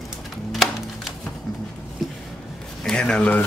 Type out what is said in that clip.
And I love.